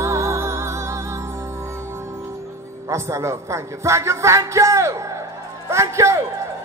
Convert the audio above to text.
Rasta love, thank you, thank you, thank you, thank you.